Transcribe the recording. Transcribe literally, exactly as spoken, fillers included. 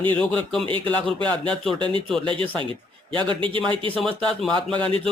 आणि रोख रक्कम एक लाख रुपये अज्ञात चोरट्यांनी चोरल्याचे सांगितले. या घटनेची माहिती समजताच महात्मा गांधी चौक.